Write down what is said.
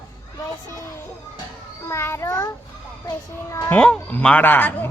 પછી મારો, પછી હું માળા.